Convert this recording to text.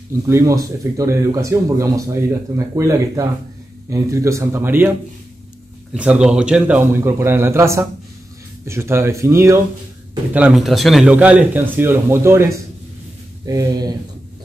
Incluimos efectores de educación porque vamos a ir hasta una escuela que está en el distrito de Santa María, el CER 280, vamos a incorporar en la traza. Eso está definido. Están las administraciones locales que han sido los motores.